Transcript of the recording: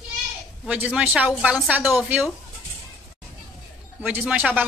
Vou desmanchar o balançador, viu? Vou desmanchar o balançador.